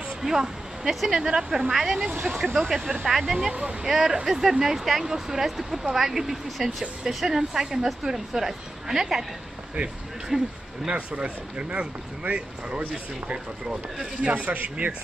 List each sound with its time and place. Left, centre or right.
0.2 s speech: centre
3.1 s speech: centre
9.8 s speech: right
10.3 s speech: centre
10.9 s speech: right
14.2 s speech: right